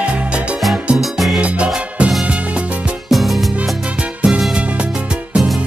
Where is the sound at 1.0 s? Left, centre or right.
Centre.